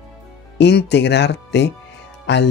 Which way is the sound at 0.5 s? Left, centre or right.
Left.